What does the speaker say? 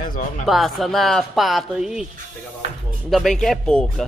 Resolve, né? Passa na pata aí. Ainda bem que é pouca.